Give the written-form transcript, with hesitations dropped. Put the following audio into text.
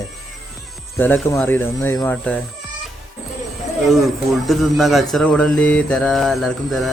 സ്ഥലമൊക്കെ മാറിയില്ല, ഒന്ന് മാട്ടെ. ഫുഡ് തിന്നാ കച്ചറ കൂടല്ലേ. തരാ, എല്ലാവർക്കും തരാ.